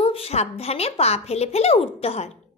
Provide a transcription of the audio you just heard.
সাবধানে পা ফেলে ফেলে উঠতে হয়।